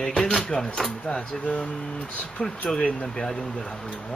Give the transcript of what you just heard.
4개를 교환했습니다. 지금 스풀 쪽에 있는 베어링들 하고요.